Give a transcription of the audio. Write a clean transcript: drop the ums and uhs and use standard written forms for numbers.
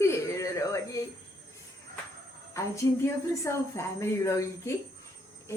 7:30 മണിയായി. അചിന്ത്യ പ്രസാദ് ഫാമിലി വ്ലോഗിലേക്ക്.